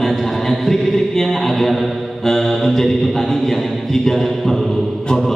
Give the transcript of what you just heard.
Caranya, trik-triknya agar menjadi petani yang tidak perlu.